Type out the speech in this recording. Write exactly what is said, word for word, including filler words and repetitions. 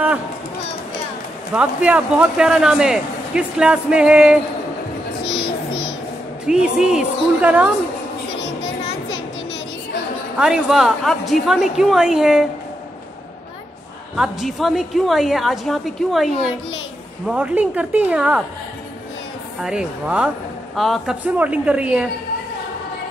भव्या, बहुत प्यारा नाम है। किस क्लास में है? Three C. School का नाम? Surendranath centenary school. अरे वाह, आप जीफा में क्यों आई हैं? आप जीफा में क्यों आई हैं? आज यहाँ पे क्यों आई हैं? मॉडलिंग करती हैं आप? अरे वाह, आ, कब से मॉडलिंग कर रही हैं?